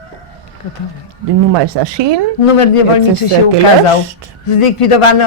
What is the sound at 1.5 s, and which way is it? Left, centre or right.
Speech, right.